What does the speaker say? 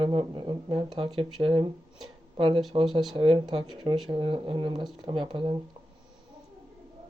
Unutmayın takipçilerim. Bu arada olsa severim takipçilerim, önemli açıklama yapacağım.